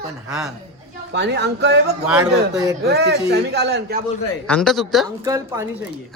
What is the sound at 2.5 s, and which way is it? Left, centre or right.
Speech, centre.